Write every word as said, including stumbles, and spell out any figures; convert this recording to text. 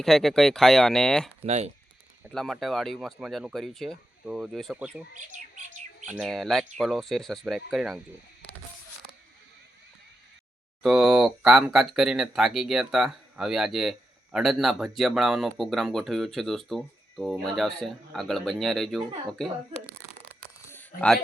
ખાય કે કંઈ ખાય અને નહીં, એટલા માટે વાડિયું મસ્ત મજાનું કર્યું છે. તો જોઈ શકો છો અને like, follow, share, subscribe કરી નાખજો. તો કામકાજ કરીને થાકી ગયા હતા. હવે આજે અડદના ભજીયા બનાવવાનો પ્રોગ્રામ ગોઠવ્યો છે દોસ્તો, તો મજા આવશે, આગળ બન્યા રહેજો. ઓકે, આ.